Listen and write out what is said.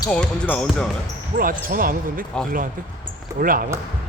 형 언제 나와요? 몰라, 아직 전화 안 오던데? 아. 딜러한테? 원래 안 와?